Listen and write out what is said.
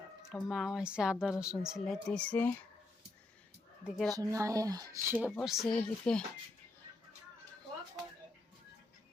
তো মা হয়েছে আদা রসুন সিলাইতেছে, এদিকে শোনা শুয়ে পড়ছে এদিকে।